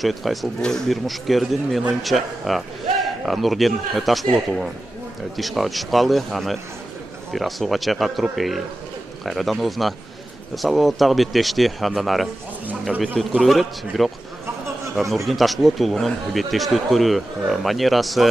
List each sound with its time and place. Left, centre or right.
0.0 s speech: centre